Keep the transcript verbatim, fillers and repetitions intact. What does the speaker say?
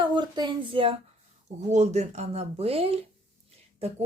Гортензія Golden Annabelle. Також.